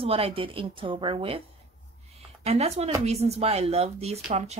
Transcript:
What I did Inktober with. And that's one of the reasons why I love these prompt.